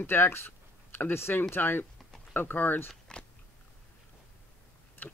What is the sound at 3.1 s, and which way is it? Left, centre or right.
Biting, centre.